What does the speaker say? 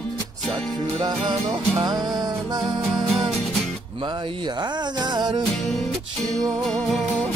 桜の花舞い上がる道を。